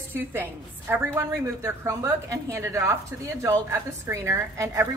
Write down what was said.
Two things. Everyone removed their Chromebook and handed it off to the adult at the screener, and everyone